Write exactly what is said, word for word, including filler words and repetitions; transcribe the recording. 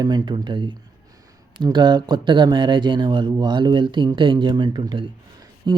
ఉంటుంది. ఇంకా కొత్తగా మ్యారేజ్ అయిన వాళ్ళు వాళ్ళు వెళ్తే ఇంకా ఎంజాయ్మెంట్ ఉంటుంది.